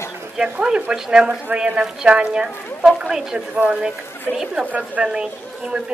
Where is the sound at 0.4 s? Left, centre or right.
Centre.